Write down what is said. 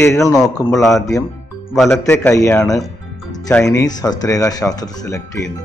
രേഖകൾ നോക്കുമ്പോൾ ആദ്യം വലത്തെ കൈയാണ് ചൈനീസ് ഹസ്തരേഖാശാസ്ത്രത്തിൽ സെലക്ട് ചെയ്യുന്നത്.